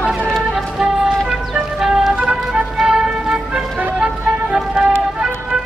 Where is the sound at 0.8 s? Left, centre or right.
Centre.